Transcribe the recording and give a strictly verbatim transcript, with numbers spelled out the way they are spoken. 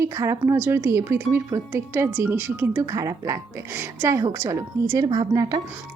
খারাপ নজর দিয়ে পৃথিবীর প্রত্যেকটা জিনিসই কিন্তু খারাপ লাগবে। যাই হোক, চলো নিজের ভাবনাটা।